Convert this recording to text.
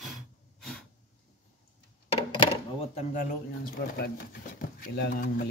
Bawat tanggal ho ng spark plug, kailangan.